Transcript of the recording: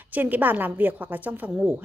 trên cái bàn làm việc hoặc là trong phòng ngủ.